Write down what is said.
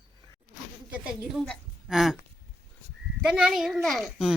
இருந்தேன். இத்தனை நாள் இருந்தேன்.